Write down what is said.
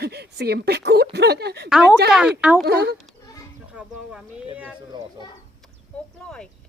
เสียมไปกุดมา เอากะ เอากะ เขาบอกว่ามี Det blir så bra så. 600